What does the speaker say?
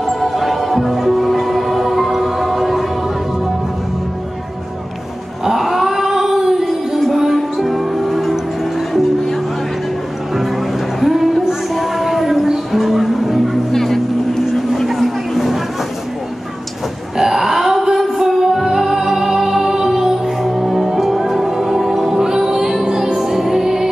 All the leaves are brown and the sky is blue. I've been for a walk on a winter's day.